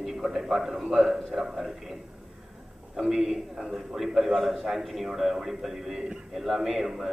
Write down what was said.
கோட்டை பாட்டு ரொம்ப சிறப்பாக இருக்குது. தம்பி அந்த ஒளிப்பதிவாளர் சாண்டினியோட ஒளிப்பதிவு எல்லாமே ரொம்ப